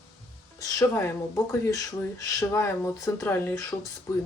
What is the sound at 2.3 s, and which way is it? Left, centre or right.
Speech, centre.